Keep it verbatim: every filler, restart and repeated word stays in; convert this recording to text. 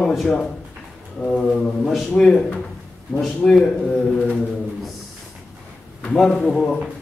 Івановича е, знайшли, знайшли е, з- мертвого.